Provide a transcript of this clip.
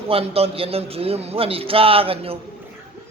วันตอนเขียนหนังสือเหมือนอีกากันอยู่